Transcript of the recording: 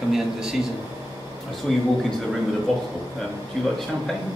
Come the end of the season. I saw you walk into the room with a bottle. Do you like champagne?